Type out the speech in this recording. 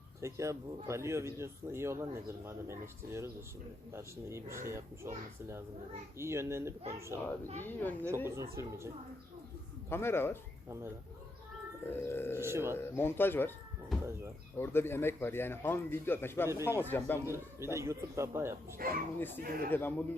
Peki abi bu Alio videosunda iyi olan nedir madem eleştiriyoruz ya şimdi. Karşında iyi bir şey yapmış olması lazım dedim. İyi yönlerini bir konuşalım. Abi iyi yönleri Çok uzun sürmeyecek. Kamera var. Kamera. Kişi var. Montaj var. Montaj var. Orada bir emek var. Yani ham video atmak. Ben bunu ham atacağım. Ben bunu Bir de YouTube kapağı yapmış. Ben bunu isteyeceğim. Ben bunu